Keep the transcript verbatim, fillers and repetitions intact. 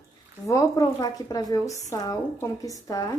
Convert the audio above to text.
Vou provar aqui pra ver o sal, como que está.